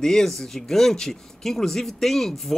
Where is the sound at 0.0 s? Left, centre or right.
Centre.